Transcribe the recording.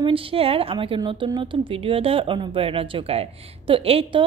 Share আমাকে নতুন নতুন ভিডিও দেওয়ার অনুপ্রেরণা যোগায়। তো এই তো।